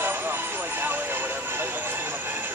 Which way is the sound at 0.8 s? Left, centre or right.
Right.